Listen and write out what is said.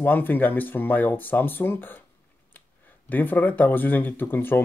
One thing I missed from my old Samsung, the infrared. I was using it to control